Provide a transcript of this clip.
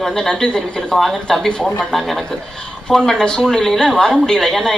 வந்து நன்றி தெரிவிக்கிறதுக்கு வாங்கன்னு தம்பி ஃபோன் பண்ணாங்க. எனக்கு ஃபோன் பண்ண சூழ்நிலையில வர முடியல. ஏன்னா